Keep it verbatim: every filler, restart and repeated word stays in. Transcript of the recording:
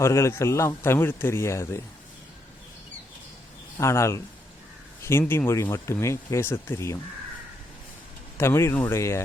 அவர்களுக்கெல்லாம் தமிழ் தெரியாது. ஆனால் ஹிந்தி மொழி மட்டுமே பேசத் தெரியும். தமிழினுடைய.